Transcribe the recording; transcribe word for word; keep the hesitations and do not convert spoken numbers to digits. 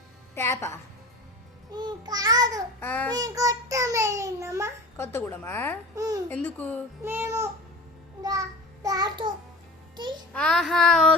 ట్యాపా? కాదు. ఆ. మేము కొత్త వెళ్ళినామా. కొత్తగూడమా? ఎందుకు? మేము దాటు. ఆహా.